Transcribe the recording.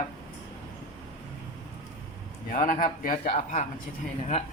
เดี๋ยวนะครับ เดี๋ยวจะเอาผ้ามาเช็ดให้นะฮะ